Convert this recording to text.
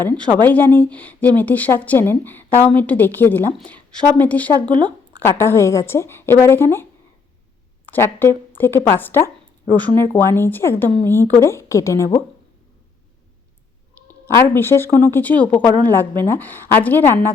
সবাই জানি যে মেথির শাক চেনেন, তাও আমি একটু দেখিয়ে দিলাম। সব মেথির শাকগুলো কাটা হয়ে গেছে। এবার এখানে 4টে থেকে 5টা রসুনের কোয়া নিয়েছি, একদম মিহি করে কেটে নেব। আর বিশেষ কোনো কিছুই উপকরণ লাগবে না। আজকে রান্না।